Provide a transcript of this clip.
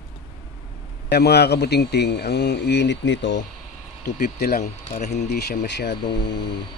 Kaya mga kabutingting, ang init nito 250 lang para hindi siya masyadong